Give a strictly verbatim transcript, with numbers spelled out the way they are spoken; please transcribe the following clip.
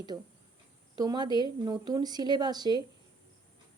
তোমাদের নতুন সিলেবাসে।